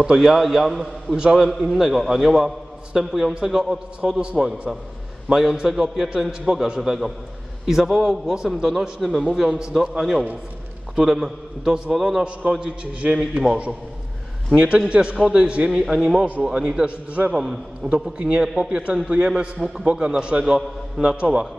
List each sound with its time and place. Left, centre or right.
0.0 s a man's voice: centre
1.1 s a man's voice: centre
1.4 s a man's voice: centre
4.0 s a man's voice: centre
4.4 s a man's voice: centre
14.5 s a man's voice: right
15.7 s a man's voice: centre
16.4 s a man's voice: centre
17.3 s a man's voice: centre